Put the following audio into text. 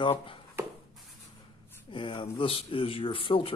Up, and this is your filter.